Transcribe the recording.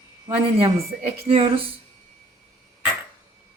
Vanilyamızı ekliyoruz.